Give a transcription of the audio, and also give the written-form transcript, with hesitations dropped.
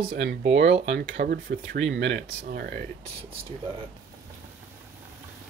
And boil uncovered for 3 minutes. All right, let's do that.